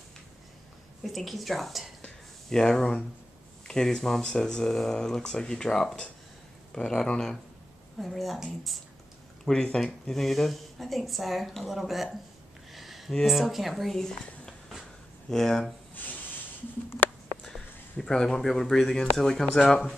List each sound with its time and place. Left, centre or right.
1.0 s a woman's voice: centre
9.5 s speech: centre
10.0 s a woman's voice: centre
12.7 s a sound: centre
13.3 s speech: centre
15.9 s rub: left
17.9 s speech: centre